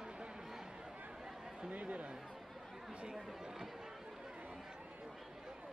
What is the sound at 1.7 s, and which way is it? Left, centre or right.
Speech, right.